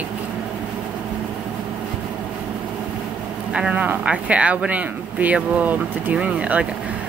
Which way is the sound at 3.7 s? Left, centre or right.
Right.